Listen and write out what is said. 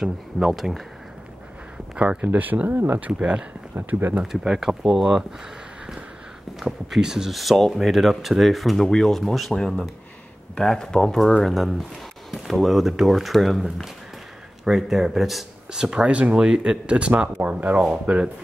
Melting. Car condition, not too bad. Not too bad, not too bad. A couple pieces of salt made it up today from the wheels, mostly on the back bumper and then below the door trim and right there. But it's surprisingly, it's not warm at all, but it